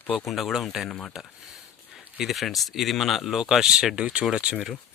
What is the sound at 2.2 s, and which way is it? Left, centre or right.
Speech, centre.